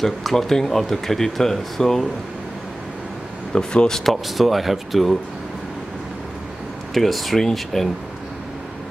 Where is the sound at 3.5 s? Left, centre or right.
Centre.